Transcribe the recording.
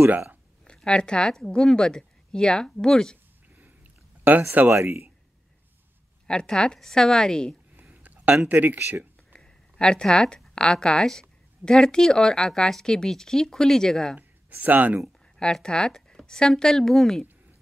पूरा अर्थात गुंबद या बुर्ज। असवारी अर्थात सवारी। अंतरिक्ष अर्थात आकाश, धरती और आकाश के बीच की खुली जगह। सानु अर्थात समतल भूमि।